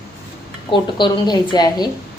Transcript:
Coat करून घ्यायचे आहे.